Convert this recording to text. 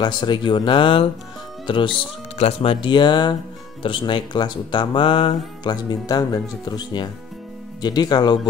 Kelas regional, terus kelas madya, terus naik kelas utama, kelas bintang, dan seterusnya. Jadi kalau